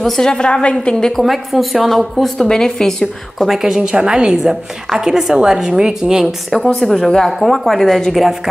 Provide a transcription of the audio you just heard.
Você já vai entender como é que funciona o custo-benefício, como é que a gente analisa. Aqui nesse celular de 1.500, eu consigo jogar com a qualidade gráfica